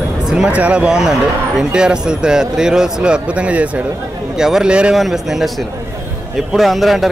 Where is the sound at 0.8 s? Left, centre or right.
Centre.